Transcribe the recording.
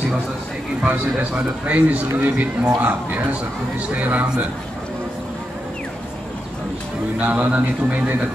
Also taking position, that's why the frame is a little bit more up, yeah, so could you stay rounded? So now I need to maintain the